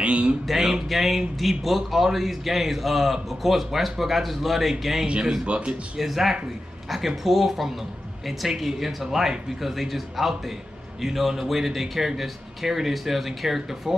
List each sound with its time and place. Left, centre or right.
0.0 s music: right
0.5 s a man's voice: centre
5.2 s a man's voice: centre
5.5 s speech: right
5.9 s a man's voice: centre